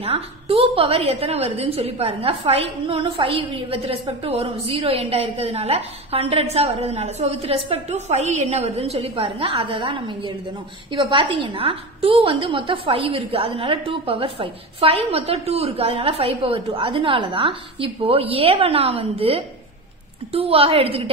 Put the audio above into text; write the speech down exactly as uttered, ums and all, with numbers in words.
Two power எத்தனை வருதுன்னு சொல்லி பாருங்க. ஃபைவ், இன்னொன்னு five with respect to வரும், ஜீரோ எண்டா இருக்கிறதுனால ஹண்ட்ரட்ஸா வர்றதுனால. So with respect to five என்ன வருதுன்னு சொல்லி பாருங்க. அதை தான் நம்ம இங்க எழுதணும். இப்ப பாத்தீங்கன்னா டூ வந்து மொத்தம் ஃபைவ் இருக்கு, அதனால two power five. Five மொத்தம் டூ இருக்கு, அதனால five power two. அதனாலதான் இப்போ ஏவை நான் வந்து டூவாக எடுத்துக்கிட்டேன்.